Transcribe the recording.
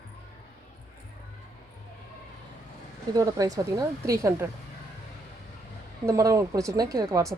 இதோட ப்ரைஸ் பார்த்தீங்கன்னா 300. இந்த மாடல் உங்களுக்கு பிடிச்சிருக்குன்னா கீழே வாட்ஸ்அப்.